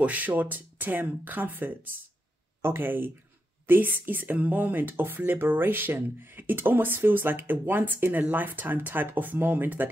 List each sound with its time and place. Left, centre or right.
0.0 s speech: centre